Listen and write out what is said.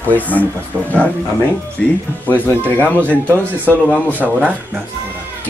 Pues, hermano pastor Darwin. Amén. Sí. Pues lo entregamos entonces, solo vamos a orar. Vamos a orar.